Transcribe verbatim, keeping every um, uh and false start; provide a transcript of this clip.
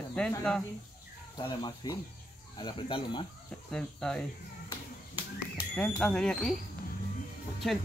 setenta. Sale más fino al apretarlo más. setenta y setenta sería aquí. ochenta.